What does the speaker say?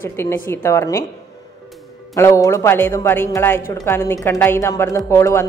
വെച്ചിട്ട് എന്നെ ചീത്ത പറഞ്ഞ്. നിങ്ങളെ ഓള് പലതും പറയും, നിങ്ങളെ അയച്ചു കൊടുക്കാനും നിൽക്കണ്ട, ഈ നമ്പറിൽ നിന്ന് കോള് വന്ന്.